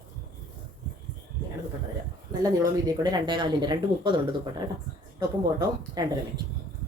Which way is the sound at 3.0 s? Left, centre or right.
Centre.